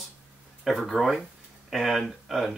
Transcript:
Ever growing, and an